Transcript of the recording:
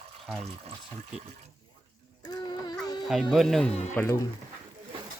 ไข่ก็สังเกต ไข่เบอร์ 1 ปะลุง